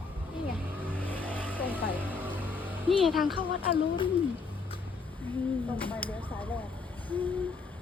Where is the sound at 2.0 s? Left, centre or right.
Centre.